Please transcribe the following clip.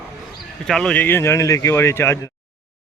ચાલો જઈએ, જાણી લઈએ કેવા રહે છે આજ.